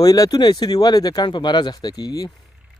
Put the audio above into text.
علتونه یې څه دي؟ ولې د کنډ په مرض اخته کیږي؟